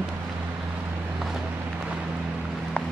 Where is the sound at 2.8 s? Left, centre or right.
Left.